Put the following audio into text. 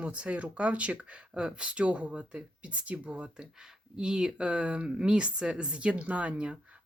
Цей рукавчик встягувати, підстібувати. І місце з'єднання.